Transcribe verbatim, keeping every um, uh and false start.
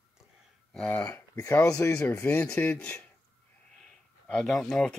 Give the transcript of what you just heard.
Uh, because these are vintage, I don't know if